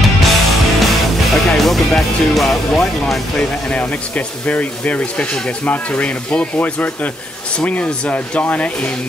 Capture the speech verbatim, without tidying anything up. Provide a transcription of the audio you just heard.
Okay, welcome back to uh, White Line Fever, and our next guest, a very, very special guest, Marq Torien of Bullet Boys. We're at the Swingers uh, Diner in